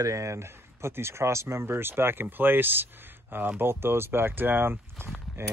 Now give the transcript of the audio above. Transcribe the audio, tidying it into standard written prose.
And put these cross members back in place, bolt those back down.